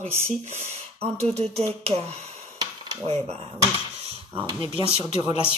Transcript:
Ici, en dos de deck, ouais, bah oui, on est bien sur du relationnel.